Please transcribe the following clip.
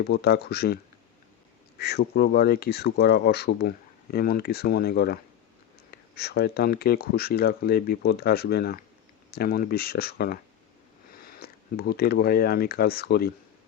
দেবতা খুশি। শুক্রবারে কিছু করা অশুভ, এমন কিছু মনে করা। শয়তানকে খুশি রাখলে বিপদ আসবে না, এমন বিশ্বাস করা। ভূতের ভয়ে আমি কাজ করি।